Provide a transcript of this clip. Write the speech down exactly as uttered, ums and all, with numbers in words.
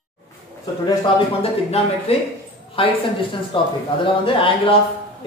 So today's topic வந்து trigonometry heights and distance topic. அதில் வந்து angle of.